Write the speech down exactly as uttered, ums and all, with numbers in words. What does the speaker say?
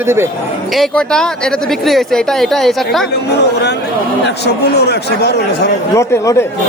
দিবে। এই কয়টা এটাতে বিক্রি হয়েছে? এটা এটা এই চারটা একশো পনেরো, একশো বারো। লটে লটে।